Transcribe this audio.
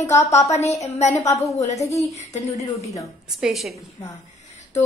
कहा पापा ने, मैंने पापा को बोला था कि तंदूरी रोटी लाओ स्पेशली। हाँ। तो।